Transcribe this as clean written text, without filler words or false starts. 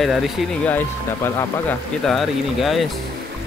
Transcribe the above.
Dari sini guys, dapat apakah kita hari ini guys?